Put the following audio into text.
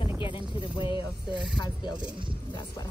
Going to get into the way of the hive building. That's what